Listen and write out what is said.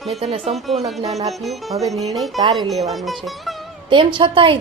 મેં તને સંપૂર્ણ જ્ઞાન આપ્યું, હવે નિર્ણય તારે લેવાનો છે. તેમ છતાંય.